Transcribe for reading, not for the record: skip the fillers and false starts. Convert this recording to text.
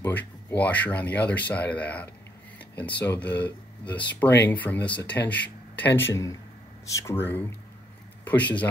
washer on the other side of that. And so the spring from this tension screw pushes